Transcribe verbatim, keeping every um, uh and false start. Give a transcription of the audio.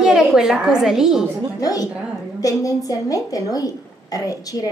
Quella cosa lì. Noi tendenzialmente noi re- ci.